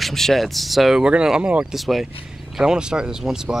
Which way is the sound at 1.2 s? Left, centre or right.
Centre.